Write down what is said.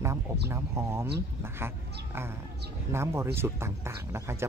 น้ำอบน้ำหอมนะคะ น้ำบริสุทธิ์ต่างๆนะคะจะ